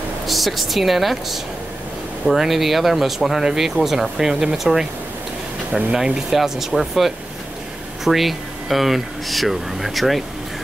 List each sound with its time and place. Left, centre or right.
0.3 s speech: centre
5.9 s speech: centre